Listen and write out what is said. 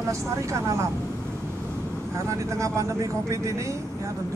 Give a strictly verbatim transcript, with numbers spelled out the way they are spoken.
Melestarikan alam. Karena di tengah pandemi COVID ini, ya tentu.